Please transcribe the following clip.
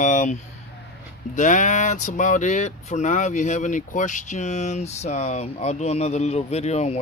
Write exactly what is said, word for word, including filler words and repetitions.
Um, that's about it for now. If you have any questions, um, I'll do another little video on what.